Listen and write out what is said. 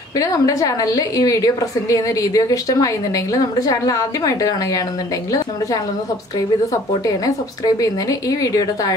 പിന്നെ നമ്മുടെ ചാനലിൽ ഈ വീഡിയോ പ്രസന്റ് ചെയ്യുന്ന രീതിയൊക്കെ ഇഷ്ടമായിരുന്നുണ്ടെങ്കിൽ, നമ്മുടെ ചാനൽ ആദ്യമായിട്ട് കാണുകയാണെന്നുണ്ടെങ്കിൽ നമ്മുടെ ചാനൽ ഒന്ന് സബ്സ്ക്രൈബ് ചെയ്ത് സപ്പോർട്ട് ചെയ്യണേ. സബ്സ്ക്രൈബ് ചെയ്യുന്നതിന് ഈ വീഡിയോയുടെ താഴെ